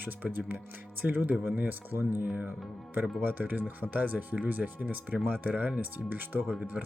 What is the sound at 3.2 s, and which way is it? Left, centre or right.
Speech, right.